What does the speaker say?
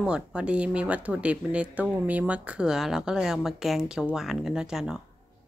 หมดพอดีมีวัตถุดิบอยู่ในตู้มีมะเขือเราก็เลยเอามาแกงเขียวหวานกันเนาะจ้ะเนาะ